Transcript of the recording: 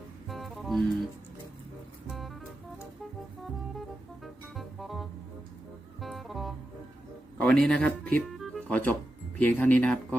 ก็วันนี้นะครับคลิปขอจบเพียงเท่านี้นะครับก็